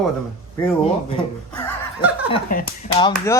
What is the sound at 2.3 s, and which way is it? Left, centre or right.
Speech, left.